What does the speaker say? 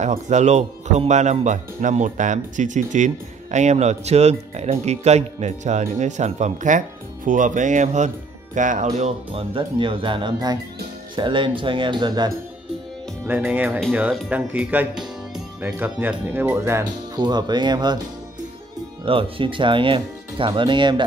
Hoặc Zalo 0357 518 999. Anh em nào chưa hãy đăng ký kênh để chờ những cái sản phẩm khác phù hợp với anh em hơn. K Audio còn rất nhiều dàn âm thanh sẽ lên cho anh em dần dần. Nên anh em hãy nhớ đăng ký kênh để cập nhật những cái bộ dàn phù hợp với anh em hơn. Rồi, xin chào anh em, cảm ơn anh em đã.